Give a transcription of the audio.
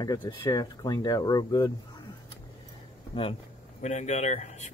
I got the shaft cleaned out real good. Now, we done got our